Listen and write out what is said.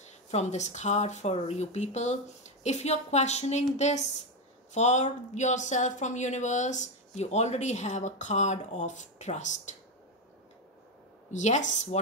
From this card for you people. If you're questioning this for yourself from universe, you already have a card of trust. Yes, what